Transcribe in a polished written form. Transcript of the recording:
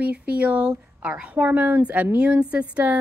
We feel, our hormones, immune system.